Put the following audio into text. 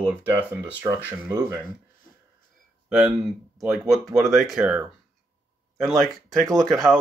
Of death and destruction moving, then, like, what do they care? And, like, take a look at how